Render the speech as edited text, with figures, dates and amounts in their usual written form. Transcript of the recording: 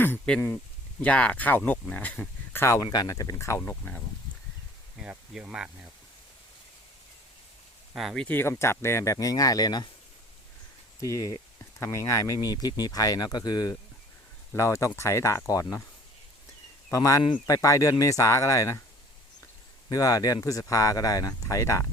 เป็นหญ้าข้าวนกนะ ข้าวเหมือนกันนะจะเป็นข้าวนกนะครับผม นี่ครับเยอะมากนะครับ วิธีกำจัดเลยแบบง่าย ๆ เลยนะ ที่ทำง่ายๆ ไม่มีพิษมีภัยนะก็คือ เราต้องไถดะก่อนเนาะ ประมาณปลายเดือนเมษาก็ได้นะ หรือว่าเดือนพฤษภาก็ได้นะไถดะ